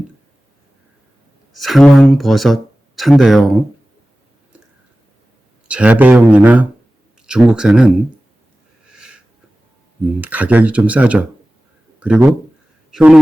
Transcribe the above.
상황버섯 차인데요. 재배용이나 중국산은 가격이 좀 싸죠. 그리고 효능.